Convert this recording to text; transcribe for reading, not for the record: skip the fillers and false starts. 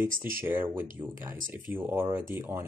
To share with you guys. If you already on